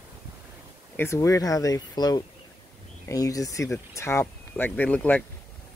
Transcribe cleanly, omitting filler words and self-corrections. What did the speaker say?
It's weird how they float and you just see the top, like they look like